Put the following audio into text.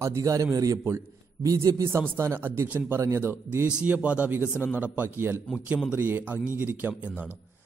അധികാരമേറിയപ്പോൾ BJP സംസ്ഥാന അധ്യക്ഷൻ പറഞ്ഞത് ദേശീയപാത വികസനം നടപ്പാക്കിയാൽ മുഖ്യമന്ത്രിയെ അംഗീകരിക്കാം എന്നാണ്.